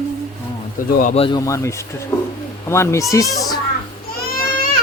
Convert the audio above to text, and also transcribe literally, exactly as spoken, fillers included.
હા, તો જો આ બાજુ અમાર મિસ્ટર, અમાર મિસિસ.